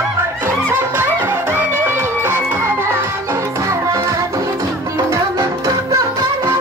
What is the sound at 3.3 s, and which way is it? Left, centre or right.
Music, right.